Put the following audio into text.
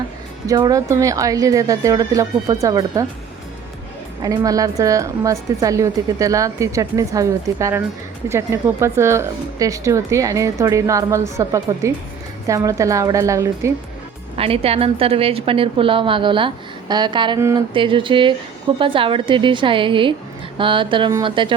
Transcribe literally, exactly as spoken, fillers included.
जेवढं तुम्ही ऑइली देता तेवढं तिला खूपच आवडतं. आणि मल्हारचं मस्ती चालली होती की त्याला ती चटणीच हवी होती, कारण ती चटणी खूपच टेस्टी होती आणि थोडी नॉर्मल सपक होती, त्यामुळे त्याला आवडायला लागली होती. आणि त्यानंतर व्हेज पनीर पुलाव मागवला, कारण तेजूची खूपच आवडती डिश आहे ही. तर मग त्याच्या.